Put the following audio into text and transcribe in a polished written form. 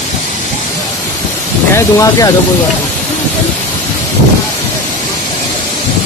कह दूंगा कि आ जाओ, कोई बात नहीं।